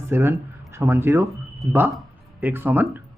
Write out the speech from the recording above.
7 সমান 0 বা এক্স সমান।